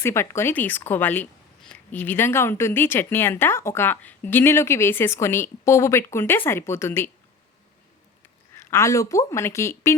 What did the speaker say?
పట్టుకొని తీసుకోవాలి. ఈ విధంగా ఉంటుంది చట్నీ అంతా. ఒక గిన్నెలోకి వేసేసుకొని పోపు పెట్టుకుంటే సరిపోతుంది. ఆలోపు మనకి పిండి.